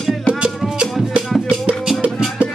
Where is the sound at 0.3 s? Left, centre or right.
Right.